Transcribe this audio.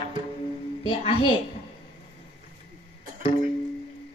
ते आहेत.